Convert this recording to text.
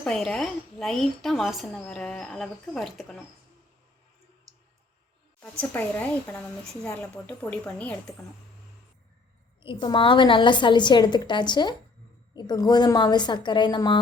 பயிரை லைட்டாக வாசனை வர அளவுக்கு வறுத்துக்கணும். பச்சை பயிரை இப்போ நம்ம மிக்ஸி ஜாரில் போட்டு பொடி பண்ணி எடுத்துக்கணும். இப்போ மாவை நல்லா சலிச்சு எடுத்துக்கிட்டாச்சு. இப்போ கோதுமை மாவு, சர்க்கரை இந்த மாவு.